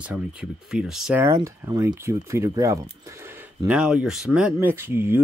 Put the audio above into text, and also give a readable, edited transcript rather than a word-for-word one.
How many cubic feet of sand, how many cubic feet of gravel. Now your cement mix you